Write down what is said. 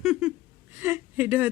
এটা।